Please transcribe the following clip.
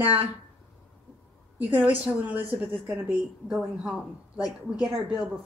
You can always tell when Elizabeth is going to be going home. Like, we get our bill before.